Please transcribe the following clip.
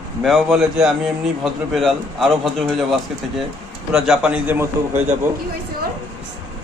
ম্যাও বলে যে আমি এমনি ভদ্র বেড়াল, আরো ভদ্র হয়ে যাবো আজকে থেকে, পুরো জাপানিজের মতো হয়ে যাব। কি হয়েছে ওর?